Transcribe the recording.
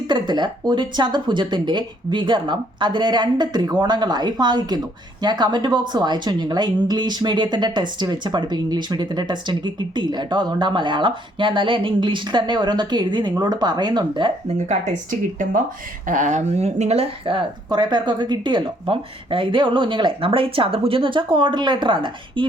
ചിത്രത്തിൽ ഒരു ചതുർഭുജത്തിന്റെ വികർണം അതിനെ രണ്ട് ത്രികോണങ്ങളായി ഭാഗിക്കുന്നു. ഞാൻ കമൻറ്റ് ബോക്സ് വായിച്ചു. നിങ്ങളെ ഇംഗ്ലീഷ് മീഡിയത്തിന്റെ ടെസ്റ്റ് വെച്ച് പഠിപ്പിക്കും. ഇംഗ്ലീഷ് മീഡിയത്തിന്റെ ടെസ്റ്റ് എനിക്ക് കിട്ടിയില്ല കേട്ടോ, അതുകൊണ്ട് ആ മലയാളം ഞാൻ എന്നാലും എന്നെ ഇംഗ്ലീഷിൽ തന്നെ ഓരോന്നൊക്കെ എഴുതി നിങ്ങളോട് പറയുന്നുണ്ട്. നിങ്ങൾക്ക് ആ ടെസ്റ്റ് കിട്ടുമ്പം നിങ്ങൾ കുറേ പേർക്കൊക്കെ കിട്ടിയല്ലോ. അപ്പം ഇതേ ഉള്ളൂ കുഞ്ഞുങ്ങളെ, നമ്മുടെ ഈ ചതുർഭുജം എന്ന് വെച്ചാൽ ക്വാഡ്രിലേറ്ററാണ്. ഈ